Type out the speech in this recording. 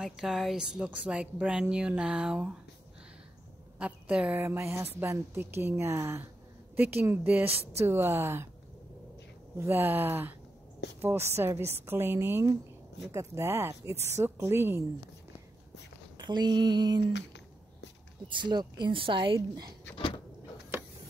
My car looks like brand new now after my husband taking this to the full service cleaning. Look at that. It's so clean. Clean. Let's look inside.